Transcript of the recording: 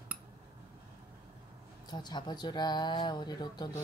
더 잡아줘라 우리 로또.